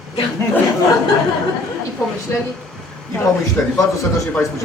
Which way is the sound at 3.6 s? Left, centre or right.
Left.